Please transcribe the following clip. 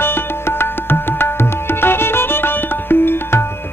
(no speech)